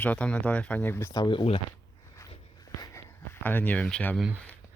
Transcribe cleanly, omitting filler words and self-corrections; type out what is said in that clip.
Że tam na dole fajnie jakby stały ule. Ale nie wiem, czy ja bym.